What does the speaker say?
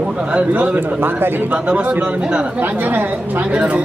బందోబస్తు ఉండాలి మీ.